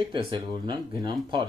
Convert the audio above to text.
Չեք տեսել, որ նրանք գնան Փարիզ։